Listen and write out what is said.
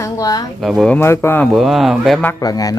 Hôm qua. Là bữa mới có bữa bé mất là ngày.